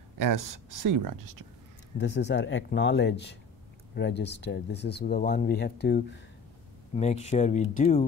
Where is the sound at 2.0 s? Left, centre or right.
Centre.